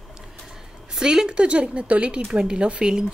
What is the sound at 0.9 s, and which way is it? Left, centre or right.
A woman's voice, centre.